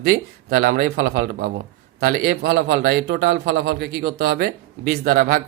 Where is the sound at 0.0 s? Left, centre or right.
Right.